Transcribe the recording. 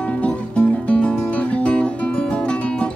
(no speech)